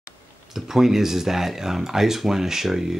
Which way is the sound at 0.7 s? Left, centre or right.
Centre.